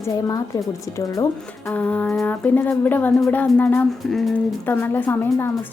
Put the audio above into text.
ചായ മാത്രമേ കുടിച്ചിട്ടുള്ളൂ. പിന്നെ ഇവിടെ വന്നാണ് നല്ല സമയം താമസിച്ചു.